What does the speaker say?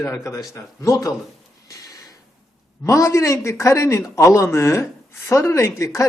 Arkadaşlar. Not alın. Mavi renkli karenin alanı sarı renkli